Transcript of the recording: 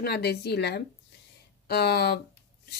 De zile.